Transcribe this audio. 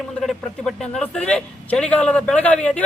ಮುಂದ್ಗಡೆ ಪ್ರತಿಭಟನೆ ನಡೆಸ್ತಿದ್ವಿ. ಚಳಿಗಾಲದ ಬೆಳಗಾವಿ.